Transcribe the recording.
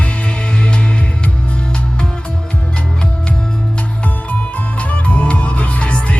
Будуть.